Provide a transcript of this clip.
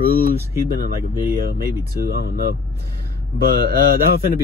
Cruz. He's been in like a video, maybe two, I don't know. But that whole finna be.